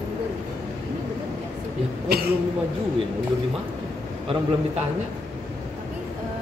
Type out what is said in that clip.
Mundur gitu. Ini benar nggak sih? Ya, kok belum dimajuin, mundur di mana? Orang belum ditanya. Tapi